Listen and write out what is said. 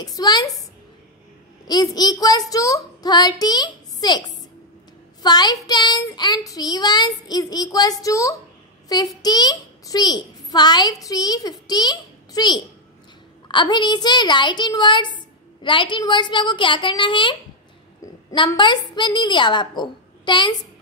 6 ones is equals to 36. 5 tens and 3 ones is equals to 53. 5 3 53. अभी नीचे right inwards, right inwards में आपको क्या करना है, नंबर्स में नहीं लिया हुआ आपको, टेंस।